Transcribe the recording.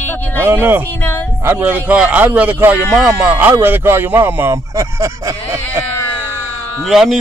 I don't know. Latinas? I'd rather call your mom mom. I'd rather call your mom mom. Yeah. You know, I need.